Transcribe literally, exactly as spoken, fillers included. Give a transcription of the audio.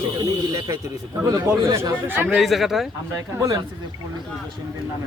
আমরা এই জায়গাটায় আমরা এখানে চাচ্ছি যে পল্লী জসীমউদ্দিন নামে।